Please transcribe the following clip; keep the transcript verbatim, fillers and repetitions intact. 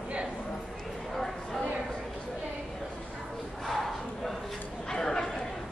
Yes.